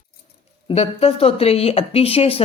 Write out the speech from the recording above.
दत्तस्तोत्रे ही अतिशय.